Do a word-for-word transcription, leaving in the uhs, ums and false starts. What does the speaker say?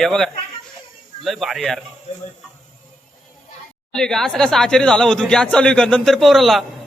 हे बघा, लय भारी यार. का असं कसं आश्चर्य झाला होतो, गॅस चालू आहे का नंतर पौराला.